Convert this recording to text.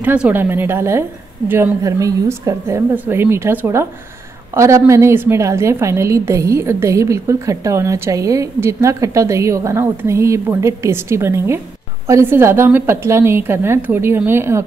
मीठा सोडा मैंने डाला है जो हम घर में यूज़ करते हैं, बस वही मीठा सोडा। और अब मैंने इसमें डाल दिया फाइनली दही। दही बिल्कुल खट्टा होना चाहिए, जितना खट्टा दही होगा ना उतने ही ये बोंडे टेस्टी बनेंगे। और इसे ज़्यादा हमें पतला नहीं करना है, थोड़ी हमें।